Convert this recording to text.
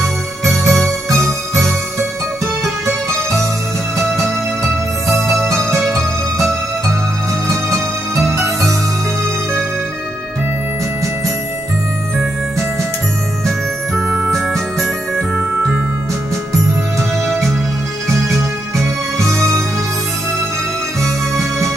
(no speech)